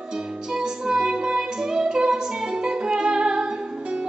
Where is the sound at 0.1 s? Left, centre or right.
Centre.